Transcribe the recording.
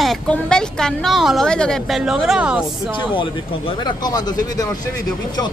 Ecco, un bel cannolo, vedo che è bello grosso. Ci vuole per concorrere. Mi raccomando, seguite i nostri video, picciotti.